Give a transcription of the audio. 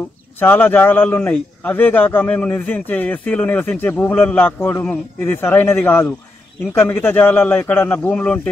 చాలా జాగాలు ఉన్నాయి. అవే కాక మేము నివసించే ఎస్సీలు నివసించే భూములను లాక్కోవడం ఇది సరైనది కాదు. ఇంకా మిగతా జాగాలలో ఎక్కడన్నా భూములు ఉంటే.